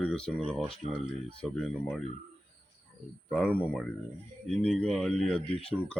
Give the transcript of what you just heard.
ಸಂಘದ ಹಾಸ್ಟೆಲ್ನಲ್ಲಿ ಸಭೆಯನ್ನು ಮಾಡಿ ಪ್ರಾರಂಭ ಮಾಡಿದೆ. ಇನ್ನೀಗ ಅಲ್ಲಿ ಅಧ್ಯಕ್ಷರು.